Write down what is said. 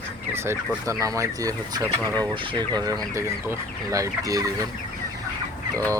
তো সাইড পর্দা নামাই দিয়ে হচ্ছে আপনারা অবশ্যই ঘরের মধ্যে কিন্তু লাইট দিয়ে দিবেন। তো।